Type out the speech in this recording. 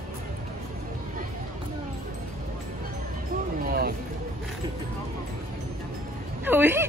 อุ้ย